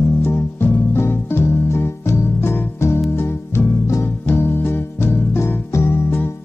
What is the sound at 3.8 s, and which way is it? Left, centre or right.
Music, left.